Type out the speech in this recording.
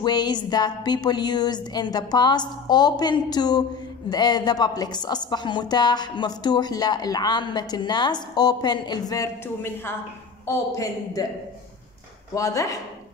Ways that people used in the past open to the public، أصبح متاح مفتوح للعامة الناس. Open، ال verb to منها opened. واضح؟